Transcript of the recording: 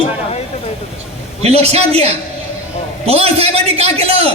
हे लक्षात घ्या. पवार साहेबांनी का केलं?